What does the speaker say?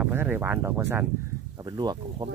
บ่ทันได้หวานดอกว่าซั่น เอาไปลวกขม